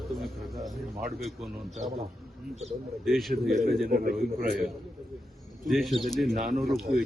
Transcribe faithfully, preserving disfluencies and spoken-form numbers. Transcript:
ಮತ್ತೊಮ್ಮೆ ಪ್ರಧಾನಿ ಮಾಡಬೇಕು ಅನ್ನುವಂಥದ್ದು ದೇಶದ ಎಲ್ಲ ಜನರ ಅಭಿಪ್ರಾಯ. ದೇಶದಲ್ಲಿ ನಾನೂರಕ್ಕೂ.